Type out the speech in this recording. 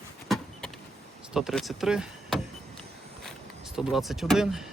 133, 121.